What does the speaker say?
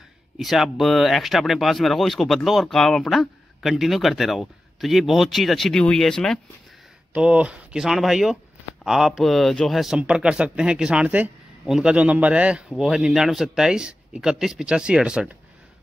इसे आप एक्स्ट्रा अपने पास में रखो, इसको बदलो और काम अपना कंटिन्यू करते रहो। तो ये बहुत चीज़ अच्छी दी हुई है इसमें। तो किसान भाइयों, आप जो है संपर्क कर सकते हैं किसान से। उनका जो नंबर है वो है 9927318568।